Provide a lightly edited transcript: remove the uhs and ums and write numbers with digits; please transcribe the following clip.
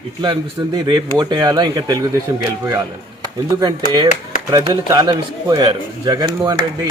ఇట్లా అనిపిస్తుంది, రేపు ఓటేయాలా ఇంకా తెలుగుదేశం గెలిపోయాలని. ఎందుకంటే ప్రజలు చాలా విసిగిపోయారు. జగన్మోహన్ రెడ్డి.